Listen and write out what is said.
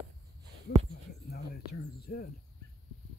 Look at it now that he turns his head.